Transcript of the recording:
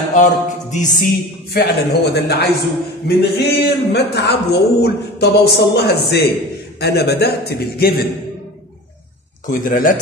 ال arc DC. فعلا هو ده اللي عايزه من غير ما اتعب وأقول طب أوصل لها إزاي. أنا بدات بال given quadrilateral.